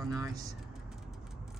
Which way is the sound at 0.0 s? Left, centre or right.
Centre.